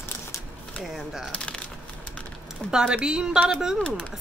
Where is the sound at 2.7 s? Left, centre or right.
Centre.